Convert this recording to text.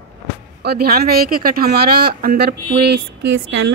और ध्यान रहे कि कट हमारा अंदर पूरे इसके स्टेम।